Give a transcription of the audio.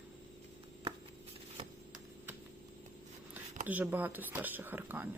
Дуже багато старших арканів.